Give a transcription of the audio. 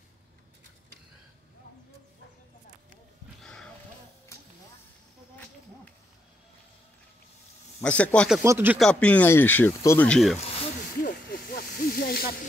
Mas você corta quanto de capim aí, Chico, todo dia? Todo dia eu corto R$ 2 de capim.